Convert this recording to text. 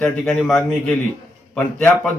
त्या ठिकाणी मागणी केली, पण त्या.